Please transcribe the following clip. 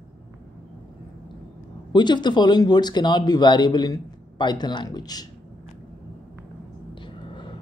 Which of the following words cannot be variable in Python language?